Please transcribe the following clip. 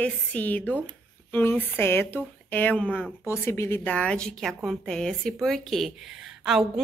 Tecido, um inseto é uma possibilidade que acontece porque